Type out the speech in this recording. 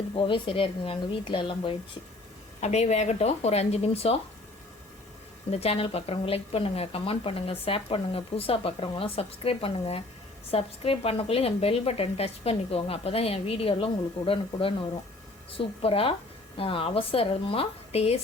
போவே சரியாக இருக்குங்க. அங்கே வீட்டில் எல்லாம் போயிடுச்சு. அப்படியே வேகட்டும் ஒரு 5 நிமிஷம். இந்த சேனல் பார்க்குறவங்க லைக் பண்ணுங்கள், கமெண்ட் பண்ணுங்கள், ஷேர் பண்ணுங்கள். புதுசாக பார்க்குறவங்களாம் சப்ஸ்கிரைப் பண்ணுங்கள். சப்ஸ்கிரைப் பண்ணக்குள்ளே என் bell button touch பண்ணிக்கோங்க. அப்போ தான் என் வீடியோலாம் உங்களுக்கு உடனுக்குடன் வரும். சூப்பராக அவசரமாக டேஸ்ட்.